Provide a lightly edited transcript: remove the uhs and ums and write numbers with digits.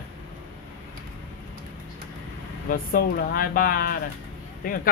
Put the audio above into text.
Và sâu là 23 này. Tính là.